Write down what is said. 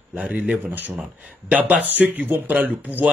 La relève nationale. D'abattre ceux qui vont prendre le pouvoir.